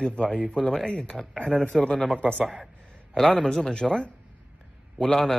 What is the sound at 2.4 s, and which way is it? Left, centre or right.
Speech, centre.